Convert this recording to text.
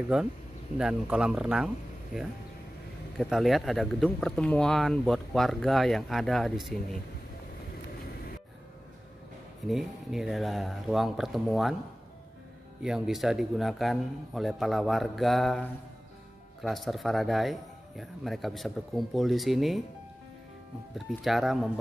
Playground dan kolam renang ya. Kita lihat ada gedung pertemuan buat warga yang ada di sini. Ini adalah ruang pertemuan yang bisa digunakan oleh para warga klaster Faraday ya. Mereka bisa berkumpul di sini, berbicara,